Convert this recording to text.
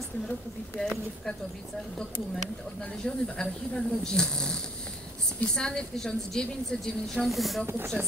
Roku w IPN-ie w Katowicach dokument odnaleziony w archiwach rodzinnych, spisany w 1990 roku przez